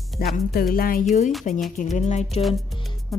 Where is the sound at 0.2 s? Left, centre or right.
Left.